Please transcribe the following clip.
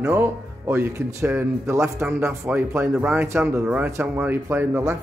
Note, or you can turn the left hand off while you're playing the right hand, or the right hand while you're playing the left.